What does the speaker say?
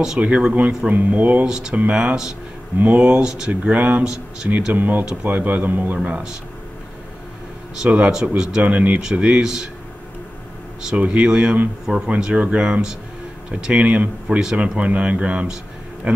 So here we're going from moles to mass, moles to grams, so you need to multiply by the molar mass. So that's what was done in each of these. So helium, 4.0 grams, titanium, 47.9 grams, and